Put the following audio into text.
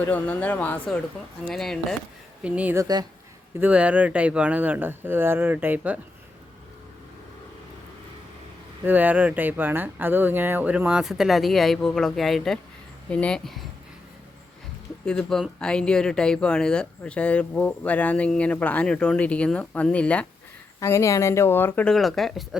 ഒരു 1.5 മാസം എടുക്കും. അങ്ങനെയുണ്ട്. പിന്നെ ഇതൊക്കെ ഇത് വേറൊരു ടൈപ്പാണ്. ഇതുണ്ട്, ഇത് വേറൊരു ടൈപ്പ്, ഇത് വേറൊരു ടൈപ്പാണ്. അതും ഇങ്ങനെ ഒരു മാസത്തിലധികമായി പൂക്കളൊക്കെ ആയിട്ട്. പിന്നെ ഇതിപ്പം അതിന്റെ ഒരു ടൈപ്പാണിത്. പക്ഷേ പൂ വരാമെന്നിങ്ങനെ പ്ലാൻ ഇട്ടുകൊണ്ടിരിക്കുന്നു, വന്നില്ല. അങ്ങനെയാണ് എന്റെ ഓർക്കിഡുകളൊക്കെ.